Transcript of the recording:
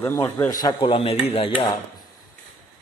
Podemos ver, saco la medida ya.